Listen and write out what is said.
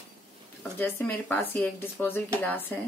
अब जैसे मेरे पास ये एक डिस्पोजल गिलास है।